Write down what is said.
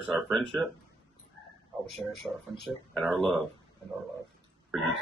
Our friendship. I will cherish our friendship and our love. And our love. For you.